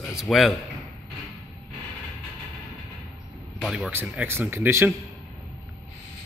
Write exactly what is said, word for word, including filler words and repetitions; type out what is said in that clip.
As well. Bodywork's in excellent condition.